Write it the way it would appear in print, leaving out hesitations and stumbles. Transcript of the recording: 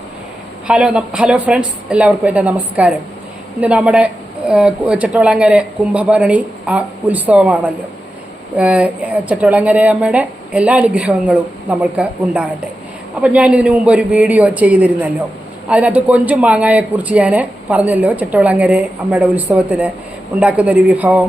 Hello friends, എല്ലാവർക്കും എന്റെ നമസ്കാരം. ഇന്ന് നമ്മുടെ ചെട്ടികുളങ്ങര കുംഭഭരണി ഉത്സവമാണല്ലോ. ചെട്ടികുളങ്ങര അമ്മയുടെ എല്ലാ അനുഗ്രഹങ്ങളും നമ്മൾക്ക് ഉണ്ടാകട്ടെ. അപ്പം ഞാനിതിനു മുമ്പ് ഒരു വീഡിയോ ചെയ്തിരുന്നല്ലോ. അതിനകത്ത് കൊഞ്ചും മാങ്ങായെക്കുറിച്ച് ഞാൻ പറഞ്ഞല്ലോ. ചെട്ടികുളങ്ങര അമ്മയുടെ ഉത്സവത്തിന് ഉണ്ടാക്കുന്നൊരു വിഭവം.